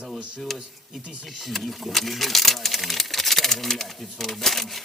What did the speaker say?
Залишилось, і тисячі їхніх людей втрачені. Вся земля під Соледаром.